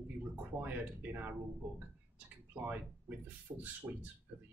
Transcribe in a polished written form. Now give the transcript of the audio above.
Be required in our rule book to comply with the full suite of the